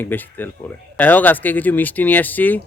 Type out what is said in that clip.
বেশি তেল পড়ে। যাই হোক, আজকে কিছু মিষ্টি নিয়ে এসেছি।